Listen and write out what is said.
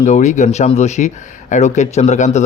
Gawali, Ghanshyam Joshi, advocate Chandrakant.